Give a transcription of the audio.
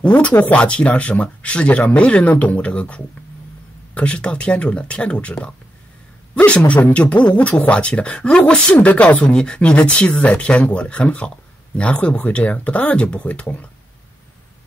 无处话凄凉是什么？世界上没人能懂我这个苦。可是到天主呢？天主知道。为什么说你就不无处话凄凉？如果信德告诉你，你的妻子在天国里很好，你还会不会这样？不，当然就不会痛了。